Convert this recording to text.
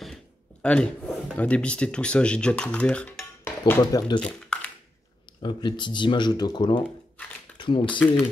Allez, on va déblister tout ça, j'ai déjà tout ouvert pour pas perdre de temps. Hop, les petites images autocollants. Tout le monde sait.